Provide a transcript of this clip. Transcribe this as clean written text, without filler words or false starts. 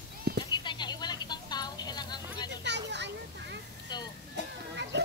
Nakita niya, eh, walang ibang tao, siya lang ang ano. Tayo, ano, taas? So,